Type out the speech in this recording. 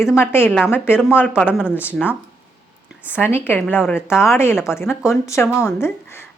இது மட்டும் இல்லாமல் பெருமாள் படம் இருந்துச்சுன்னா சனிக்கிழமையில் அவருடைய தாடையில் பார்த்திங்கன்னா கொஞ்சமாக வந்து